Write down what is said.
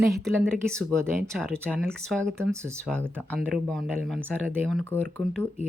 స్నేహితులందరికీ శుభోదయం. చారు ఛానల్కి స్వాగతం, సుస్వాగతం. అందరూ బాగుండాలి మనసారా దేవుని కోరుకుంటూ ఈ